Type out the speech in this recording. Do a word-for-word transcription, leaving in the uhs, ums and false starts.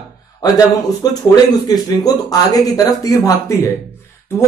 और जब हम उसको छोड़ेंगे उसकी स्ट्रिंग को तो आगे की तरफ तीर भागती है। तो वो।